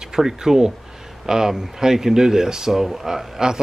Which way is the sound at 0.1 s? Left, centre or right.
Centre.